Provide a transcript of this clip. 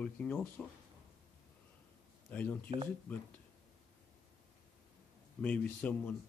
Working also. I don't use it, but maybe someone.